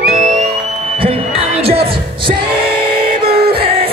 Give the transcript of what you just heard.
And I'm just savoring.